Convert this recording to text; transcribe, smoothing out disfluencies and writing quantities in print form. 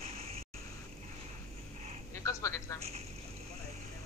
एकच बघितला मी.